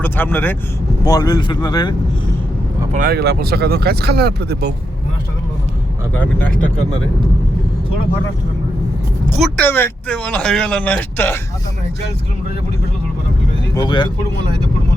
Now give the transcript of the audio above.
थांबणार आहे, mall bill फिरणार आहे आपण. आहे गेला आपण सकाळ काहीच खाल्लं नाही प्रदीप भाऊ. नाश्ता करलो ना. आता आम्ही नाश्ता करणार आहे. थोडाफार नाश्ता करणार. कुठे भेटते मला हायवेला नाश्ता? आता नाही, 40 किलोमीटरच्या पुढे भेटलो थोडंफार आपल्याला काहीतरी. बघूया. फूड मॉल आहे, ते फूड मॉल.